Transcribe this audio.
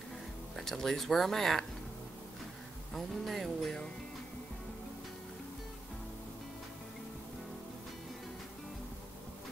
About to lose where I'm at on the nail wheel.